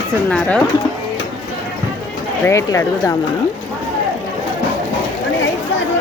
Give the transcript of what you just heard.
ఉన్నారు. రేట్లు అడుగుదాం మనం.